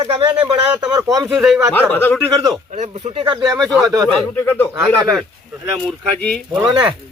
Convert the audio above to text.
ગમે નહીં બનાવ્યો, તમારે કોમ શું છે એ વાત કરો. મારે બધા છૂટી કરી દો. અરે છૂટી કરી દો, એમાં શું વાંધો છે? છૂટી કરી દો. નહીં રાખવી. એટલે મૂર્ખાજી. બોલો ને.